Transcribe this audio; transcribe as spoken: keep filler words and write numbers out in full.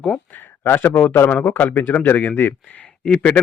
రాష్ట్ర ప్రభుత్వాలు మనకు కల్పించడం జరిగింది. ఈ పెటెంట్.